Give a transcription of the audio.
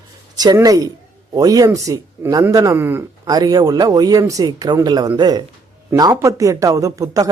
Chennai YMC நந்தனம் அருகே உள்ள YMC கிரவுண்டில் வந்து 48வது புத்தக